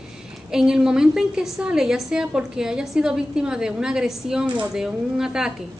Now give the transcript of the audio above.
En el momento en que sale, ya sea porque haya sido víctima de una agresión o de un ataque,